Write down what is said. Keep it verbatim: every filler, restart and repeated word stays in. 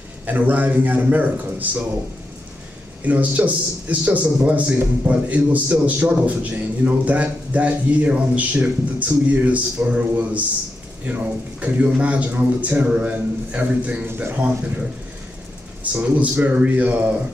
And arriving at America. So, you know, it's just it's just a blessing, but it was still a struggle for Jane. You know, that that year on the ship, the two years for her was, you know, could you imagine all the terror and everything that haunted her? So it was very uh,